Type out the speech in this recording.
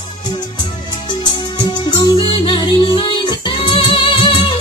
गंगोना रिंनायजों।